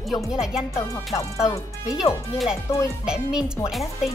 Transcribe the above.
Dùng như là danh từ hoặc động từ. Ví dụ như là tôi để mint một NFT.